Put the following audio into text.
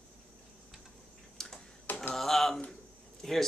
Here's